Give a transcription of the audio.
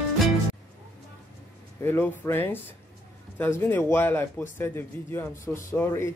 Hello friends, it has been a while I posted the video. I'm so sorry.